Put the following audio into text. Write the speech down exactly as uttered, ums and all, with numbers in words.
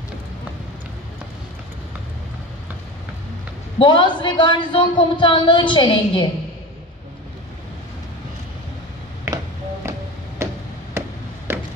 Boğaz ve Garnizon Komutanlığı Çelengi.